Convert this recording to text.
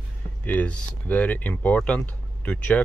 Is very important to check.